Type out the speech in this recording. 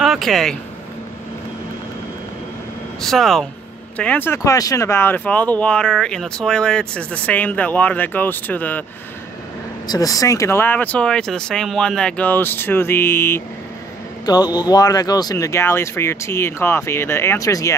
Okay. So, to answer the question about if all the water in the toilets is the same that water that goes to the sink in the lavatory, to the same one that goes to the water that goes in the galleys for your tea and coffee, the answer is yes.